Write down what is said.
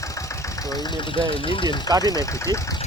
તો એને બધા નીંદીને કાઢી નાખી હતી.